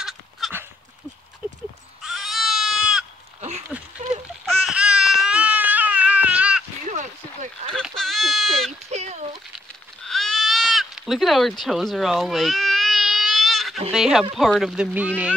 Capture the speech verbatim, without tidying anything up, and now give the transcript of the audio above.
She wants, she's like, I have something to say too. Look at how her toes are all like, they have part of the meaning.